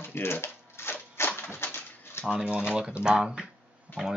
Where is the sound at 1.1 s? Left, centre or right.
Left.